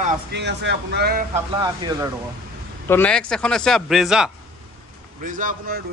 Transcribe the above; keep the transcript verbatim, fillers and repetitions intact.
Asking আছে আপোনাৰ সাত লাখ আশী হাজাৰ টকা। তো নেক্সট এখন আছে ব্ৰেজা। ব্ৰেজা আপোনাৰ।